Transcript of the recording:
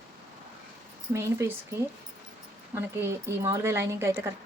Main పీస్కి మనకి ఈ మామూలుగా లైనింగ్ అయితే కరెక్ట్.